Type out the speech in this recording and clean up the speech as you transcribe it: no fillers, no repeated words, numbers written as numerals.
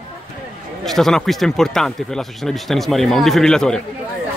C'è stato un acquisto importante per l'associazione Beach Tennis Maremma, un defibrillatore.